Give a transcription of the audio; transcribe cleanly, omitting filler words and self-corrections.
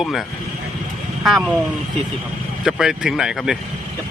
เนี่ย 5:40ครับ จะไปถึงไหนครับนี่ จะ